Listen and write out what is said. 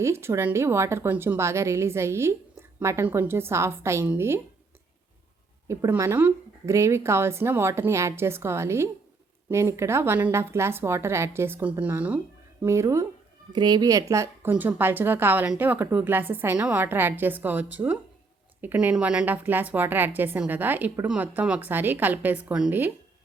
చూడండి, వాటర్ కొంచెం బాగా రిలీజ్ అయ్యి మటన్ కొంచెం సాఫ్ట్ అయింది. ఇప్పుడు మనం గ్రేవీకి కావాల్సిన వాటర్ని యాడ్ చేసుకోవాలి. నేను ఇక్కడ 1.5 glass water add చేసుకుంటున్నాను. మీరు గ్రేవీ ఎట్లా కొంచెం పల్చగా కావాలంటే ఒక 2 గ్లాసెస్ అయినా వాటర్ యాడ్ చేసుకోవచ్చు. ఇక్కడ నేను 1.5 glass water add చేశాను కదా. ఇప్పుడు మొత్తం ఒకసారి కలిపేసుకోండి.